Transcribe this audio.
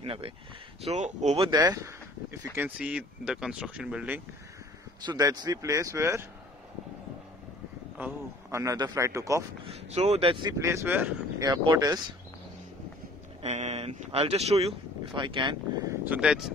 in a way. So over there, if you can see the construction building, so that's the place where, oh, another flight took off. So that's the place where airport is, and I'll just show you if I can. So that's